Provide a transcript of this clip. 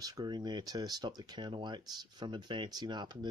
Screw in there to stop the counterweights from advancing up, and